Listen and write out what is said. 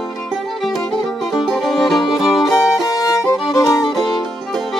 (no speech)